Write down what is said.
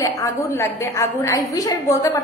আগুন লাগবে, আগুন। I wish আমি বলতে পারতাম।